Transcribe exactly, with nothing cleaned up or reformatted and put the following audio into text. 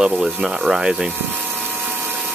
Level is not rising.